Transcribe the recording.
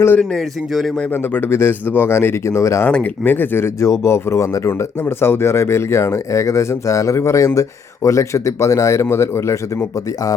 നിങ്ങളൊരു നേഴ്സിംഗ് ജോലിയുമായി ബന്ധപ്പെട്ട് വിദേശത്ത് പോകാനിരിക്കുന്നവരാണെങ്കിൽ മികച്ചൊരു ജോബ് ഓഫർ വന്നിട്ടുണ്ട്. നമ്മുടെ സൗദി അറേബ്യയിലേക്കാണ്. ഏകദേശം സാലറി പറയുന്നത് 1,10,000 മുതൽ 1,36,000.